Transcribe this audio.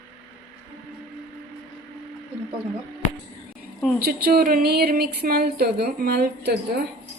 ಚುಚ್ಚೂರು ನೀರು ಮಿಕ್ಸ್ ಮಲ್ತದು.